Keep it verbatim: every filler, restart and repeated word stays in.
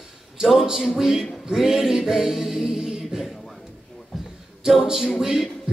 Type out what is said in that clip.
Don't you weep, pretty baby. Don't you weep.